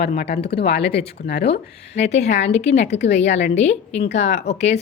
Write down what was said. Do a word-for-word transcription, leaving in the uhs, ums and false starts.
అనమాట. అందుకని వాళ్ళే తెచ్చుకున్నారు. నేనైతే హ్యాండ్కి నెక్కి వేయాలండి. ఇంకా ఒకే.